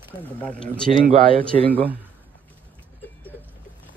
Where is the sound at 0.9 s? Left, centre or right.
Right.